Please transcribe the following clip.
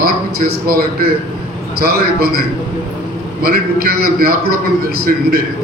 మార్పు చేసుకోవాలంటే చాలా ఇబ్బంది అయింది. మరి ముఖ్యంగా నాకు కూడా కొన్ని తెలిసి ఉండే.